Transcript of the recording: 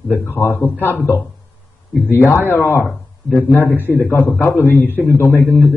the cost of capital. If the IRR does not exceed the cost of capital, then you simply don't make